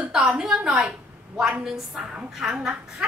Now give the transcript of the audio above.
ต่อเนื่องหน่อย วันหนึ่ง3 ครั้งนะ